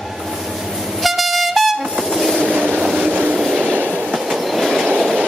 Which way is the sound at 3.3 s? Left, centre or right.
Centre.